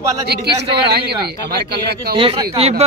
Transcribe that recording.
21 को और आएंगे भाई हमारे कल रखा।